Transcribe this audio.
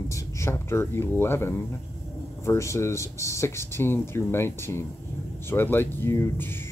Chapter 11, verses 16 through 19. So I'd like you